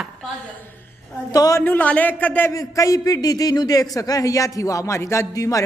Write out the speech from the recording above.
तो न्यू ला ले, कदे भी कई पीढ़ी थी न्यू देख सके है, या थी वा हमारी दादी, हमारे।